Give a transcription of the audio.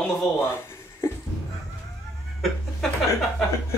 Handen vol aan.